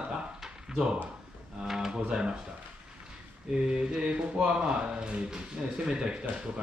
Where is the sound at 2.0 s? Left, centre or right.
Right.